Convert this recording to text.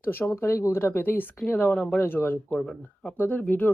তো চমৎকার এই গুলতিটা পেতে স্ক্রিনে দেওয়া নাম্বারে যোগাযোগ করবেন। আপনাদের ভিডিওর।